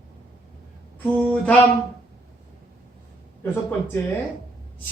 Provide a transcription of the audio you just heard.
부담. 여섯 번째.